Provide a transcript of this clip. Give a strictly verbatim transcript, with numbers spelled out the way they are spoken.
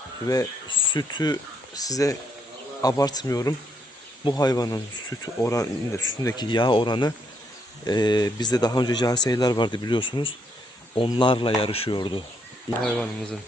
Ve sütü size abartmıyorum. Bu hayvanın süt oranı, sütündeki yağ oranı e, bizde daha önce Jerseyler vardı biliyorsunuz. Onlarla yarışıyordu. Bu hayvanımızın.